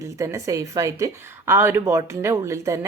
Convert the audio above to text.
തന്നെ സേഫായിട്ട് ആ ഒരു ബോട്ടിലിന്റെ ഉള്ളിൽ തന്നെ.